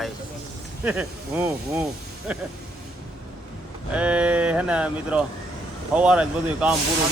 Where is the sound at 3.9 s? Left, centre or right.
Centre.